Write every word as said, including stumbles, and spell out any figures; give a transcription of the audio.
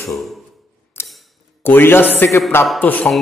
কৈলাস থেকে প্রাপ্ত।